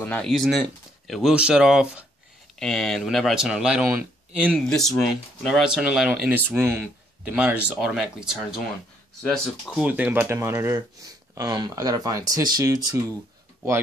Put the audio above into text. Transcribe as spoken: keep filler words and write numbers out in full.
I'm not using it, it will shut off. And whenever I turn the light on in this room, whenever I turn the light on in this room, the monitor just automatically turns on. So that's the cool thing about the monitor. Um, I gotta find tissue to wipe.